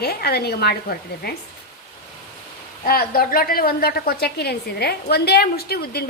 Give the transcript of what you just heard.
ಅದನ್ನೀಗ ಮಾಡಿ ಹೊರಟಿದೆ ಫ್ರೆಂಡ್ಸ್. ದೊಡ್ಡ ಲೋಟಲ್ಲಿ ಒಂದು ಲೋಟ ಕೊಚ್ಚಕ್ಕಿ ನೆನೆಸಿದ್ರೆ ಒಂದೇ ಮುಷ್ಟಿ ಉದ್ದಿನ.